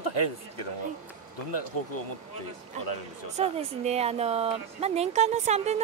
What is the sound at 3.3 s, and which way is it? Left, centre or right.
A woman's voice, centre.